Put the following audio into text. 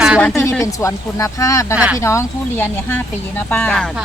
สวนที่นี่เป็นสวนคุณภาพนะคะ พี่น้องทุเรียนเนี่ย5 ปีนะป้า